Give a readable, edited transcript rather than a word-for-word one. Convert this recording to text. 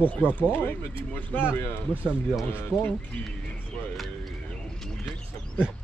Pourquoi pas? Il m'a dit, moi je vous fais un Moi, ça me dérange pas. Truc qui, une fois, est rouillé, que ça bouge.